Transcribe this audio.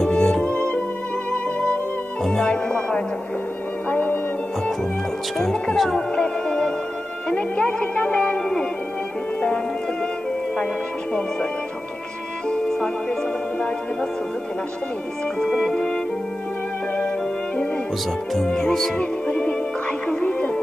Bilirim. Ama Günaydın Bahar'cığım. Ay, aklımda beni ne kadar çıkartmayacağım. mutlu ettiniz. Demek gerçekten beğendiniz. Evet, beğendim tabii. Sen yakışmış mı onu söyle. Çok yakışmış. Salih Bey sana bunu verdiğinde nasıldı? Telaşlı mıydı? Sıkıntılı mıydı? Evet. Uzaktan da olsa. Evet, böyle bir kaygılıydı.